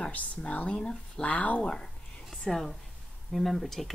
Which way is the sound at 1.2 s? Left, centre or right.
Left.